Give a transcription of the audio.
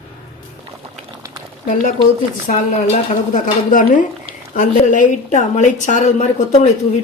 நல்லா கொதிச்சிச்சு சால்னா, நல்லா கதப்புதா கதப்புதான்னு அந்த லைட்டாக மலைச்சாரல் மாதிரி கொத்தமல்லி தூவி.